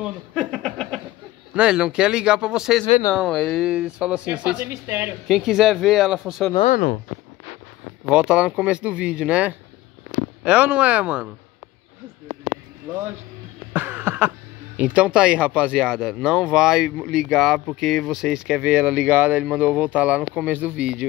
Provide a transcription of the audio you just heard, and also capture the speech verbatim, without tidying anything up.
Não, ele não quer ligar pra vocês ver, não. Ele falou assim, vocês... Quer fazer mistério. Quem quiser ver ela funcionando, volta lá no começo do vídeo, né? É ou não é, mano? Lógico. Então tá aí, rapaziada. Não vai ligar porque vocês querem ver ela ligada. Ele mandou voltar lá no começo do vídeo.